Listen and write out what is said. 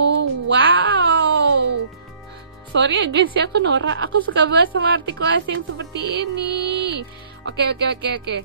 Wow. Sorry ya guys ya, aku norak. Aku suka banget sama artikulasi yang seperti ini. Oke.